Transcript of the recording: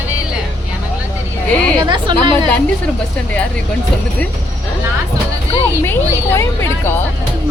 ஏய், நம்ம Thandeeswaram bus stand யார் ரிபன் சொன்னது? மெயின் கோயம்பேடுக்கா?